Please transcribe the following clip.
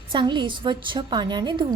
चांगली स्वच्छ पाण्याने धुवून.